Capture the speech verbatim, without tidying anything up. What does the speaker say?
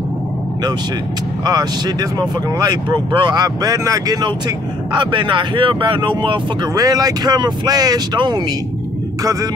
No shit. Oh shit, this motherfucking light broke, bro. I better not get no ticket. I better not hear about no motherfucking red light camera flashed on me. Cause it's